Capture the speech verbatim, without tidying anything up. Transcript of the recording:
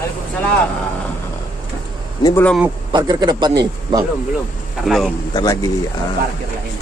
Waalaikumsalam. Ini belum parkir ke depan nih, Bang? Belum, belum. Ntar lagi. Belum, Ntar lagi. Ah. Parkir lah ini.